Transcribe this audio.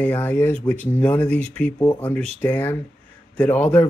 AI is, which none of these people understand, that all their